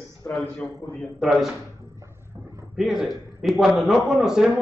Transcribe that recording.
Tradición judía. Tradición. Fíjense, y cuando no conocemos